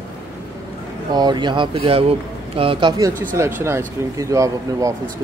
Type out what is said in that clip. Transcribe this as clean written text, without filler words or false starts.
और यहाँ पे जो है वो काफ़ी अच्छी सिलेक्शन है आइसक्रीम की जो आप अपने वाफल्स के।